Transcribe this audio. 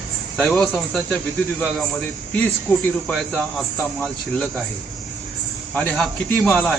साईबाबा संस्थांच्या विद्युत विभागामध्ये 30 कोटी रुपयाचा आत्ता माल शिल्लक आहे आणि हा किती माल आहे?